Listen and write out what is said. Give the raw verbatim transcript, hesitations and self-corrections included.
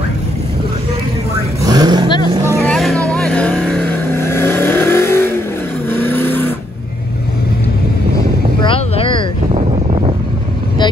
A little slower. I don't know why though. Brother. The